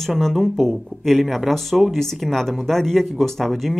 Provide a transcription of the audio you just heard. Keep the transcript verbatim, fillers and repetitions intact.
Um pouco. Ele me abraçou, disse que nada mudaria, que gostava de mim.